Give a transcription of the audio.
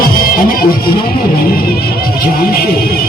અને ઉત્સવનો રંગ જામશે.